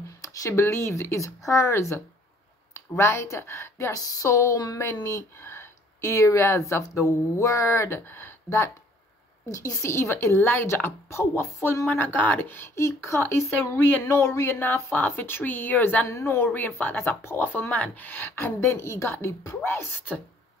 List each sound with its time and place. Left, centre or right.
0.2 s a woman's voice: left
9.5 s a woman's voice: left
11.9 s speech: left
16.1 s speech: left
17.5 s speech: centre